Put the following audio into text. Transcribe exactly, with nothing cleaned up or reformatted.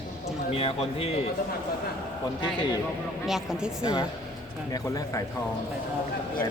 เมียคนที่คนที่สี่ เมียคนที่สี่ ใช่ไหมเมียคนแรกสายทอง สาย